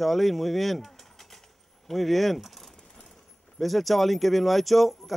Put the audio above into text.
Chavalín, muy bien. Muy bien. ¿Ves el chavalín que bien lo ha hecho?